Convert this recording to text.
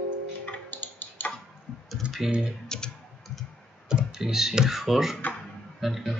PC4.